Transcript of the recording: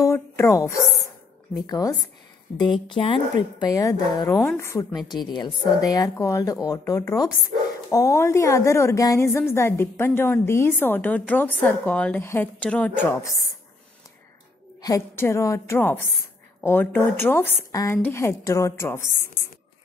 Autotrophs, because they can prepare their own food material. So they are called autotrophs. All the other organisms that depend on these autotrophs are called heterotrophs. Heterotrophs, autotrophs and heterotrophs.